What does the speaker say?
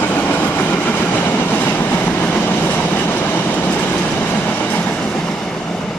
(no speech)